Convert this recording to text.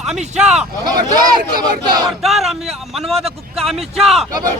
అమిత్ షా ఖబర్దార్, మనువాద కుక్క అమిత్ షా.